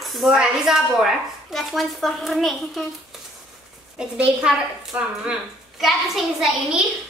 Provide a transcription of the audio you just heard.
Borax. These are borax. That one's for me. It's baby powder. It's for me. Grab the things that you need.